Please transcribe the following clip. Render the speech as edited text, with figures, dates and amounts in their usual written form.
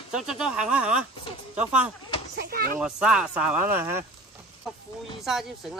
走走走，行啊行啊，走翻。我撒完了哈，敷一下就行了。